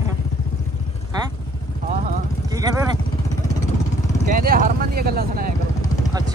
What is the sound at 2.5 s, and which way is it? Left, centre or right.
Speech, centre.